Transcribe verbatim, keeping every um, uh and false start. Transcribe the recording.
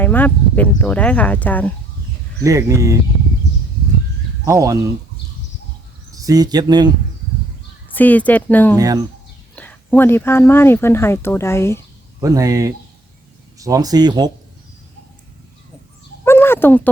มาเป็นตัวได้ค่ะอาจารย์ เลขนี่เฮาอันสี่เจ็ดหนึ่ง สี่เจ็ดหนึ่ง แมน งวดที่ผ่านมานี่เพิ่นให้ตัวใด เพิ่นให้สองสี่หก มันมาตรง